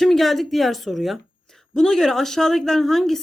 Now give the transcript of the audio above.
Şimdi geldik diğer soruya. Buna göre aşağıdakilerin hangisi